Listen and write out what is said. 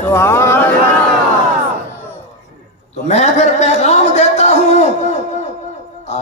तो मैं फिर पैगाम देता हूं।